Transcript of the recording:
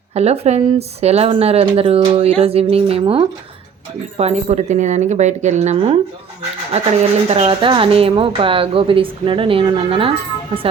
Hello friends, ఎలా ఉన్నారు అందరూ? ఈరోజు ఈవినింగ్ మేము పానీపూరి తినేదానికి బయటికి వెళ్ళినాము. అక్కడికి వెళ్ళిన తర్వాత అని ఏమో గోపి తీసుకున్నాడు, నేను నందన.